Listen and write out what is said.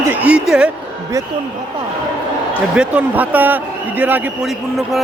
যে ঈদে বেতন ভাতা ঈদের আগে পরিপূর্ণ করা।